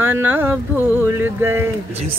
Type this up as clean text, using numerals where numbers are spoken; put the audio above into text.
ना भूल गए।